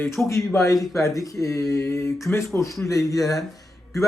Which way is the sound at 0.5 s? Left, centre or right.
Left.